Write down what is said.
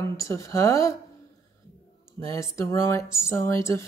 Front of her. There's the right side of